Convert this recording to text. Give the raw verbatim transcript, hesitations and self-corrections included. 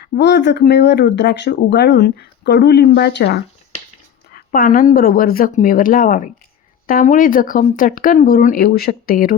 व जखमेवर रुद्राक्ष उगाळून कडुलिंबाच्या पानांबरोबर जखमेवर लावावे. त्यामुळे जखम चटकन भरून येऊ शकते.